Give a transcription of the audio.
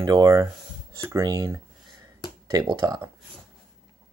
Door, screen, tabletop.